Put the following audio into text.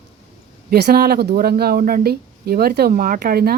వ్యసనాలకు దూరంగా ఉండండి. ఎవరితో మాట్లాడినా.